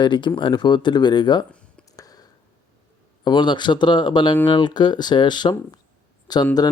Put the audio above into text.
ആയിരിക്കും അനുഭവത്തിൽ വരിക. അപ്പോൾ നക്ഷത്ര ഫലങ്ങൾക്ക് ശേഷം ചന്ദ്രൻ.